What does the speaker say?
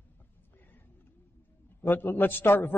But let's start with